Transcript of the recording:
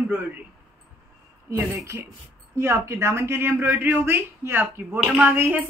Embroidery. ये देखिए, ये आपके दामन के लिए एम्ब्रॉयडरी हो गई, ये आपकी बॉटम आ गई है।